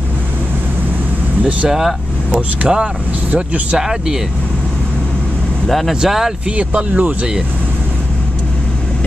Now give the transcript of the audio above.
لسه أوسكار استوديو السعادية، لا نزال في طلوزية.